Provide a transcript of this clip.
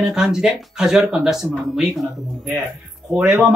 な感じでカジュアル感出してもらうのもいいかなと思うので、これは。